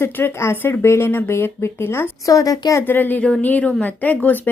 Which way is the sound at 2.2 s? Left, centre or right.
Left.